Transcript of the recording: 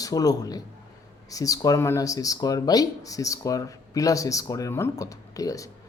16 হলে c square minus a square by c square plus a স্কোয়ারের মান কত, ঠিক আছে।